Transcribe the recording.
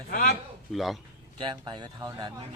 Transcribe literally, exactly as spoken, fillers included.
ครับ เหรอ แกล้งไปก็เท่านั้นไม่มี